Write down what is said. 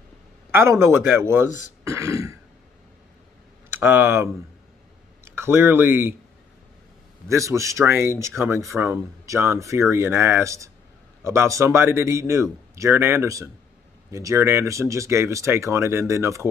I don't know what that was. Clearly, this was strange coming from John Feehery and asked about somebody that he knew, Jared Anderson. And Jared Anderson just gave his take on it. And then, of course,